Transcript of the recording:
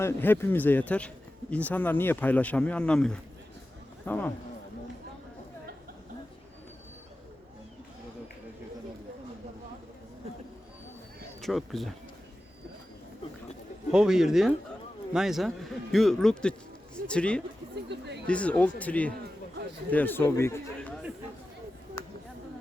Hepimize yeter. İnsanlar niye paylaşamıyor anlamıyorum. Tamam. Çok güzel. How here diye? Nice, huh? You look the tree. This is old tree. They are so big.